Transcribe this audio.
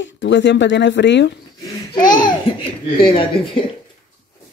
Tú que siempre tienes frío. Espérate, espérate.